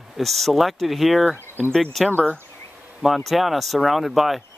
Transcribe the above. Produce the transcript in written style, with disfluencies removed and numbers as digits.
Is selected here in Big Timber, Montana, surrounded by